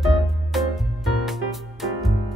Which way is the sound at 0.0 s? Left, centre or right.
Centre.